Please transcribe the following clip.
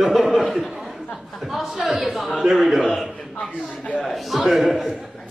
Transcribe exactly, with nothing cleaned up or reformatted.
I'll show you, Bob. There we go. I'll